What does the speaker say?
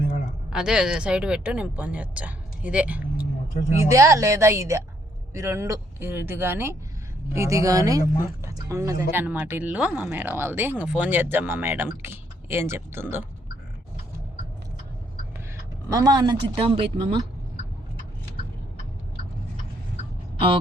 అదే అదే సైడ్ పెట్టు, నేను ఫోన్ చేచ్చా. ఇదే ఇదే లేదా ఇదే, ఈ రెండు, ఇది కానీ ఇది కానీ ఉన్నది అనమాట ఇల్లు మా మేడం వాళ్ళది. ఇంకా ఫోన్ చేద్దాం మా మేడంకి, ఏం చెప్తుందో. మామ అన్న చిత్తం పోయింది మామ.